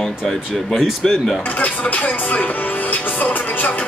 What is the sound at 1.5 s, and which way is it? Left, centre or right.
Music, left.